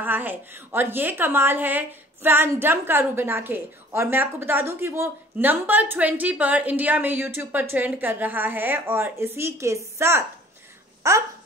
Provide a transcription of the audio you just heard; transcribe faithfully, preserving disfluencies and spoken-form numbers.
है और ये कमाल है फैंडम का रुबीना के। और मैं आपको बता दूं कि वो नंबर ट्वेंटी पर इंडिया में यूट्यूब पर ट्रेंड कर रहा है। और इसी के साथ अब।